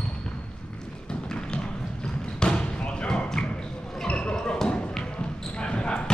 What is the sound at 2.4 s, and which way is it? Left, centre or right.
Thump, centre.